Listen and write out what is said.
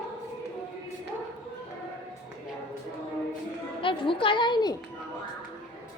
ঢুকা যায়নি।